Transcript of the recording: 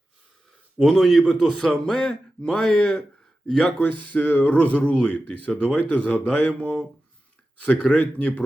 Воно нібито саме має якось розрулитися. Давайте згадаємо секретні.